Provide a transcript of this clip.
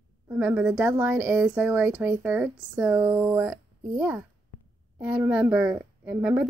Remember, the deadline is February 23rd, so yeah. And remember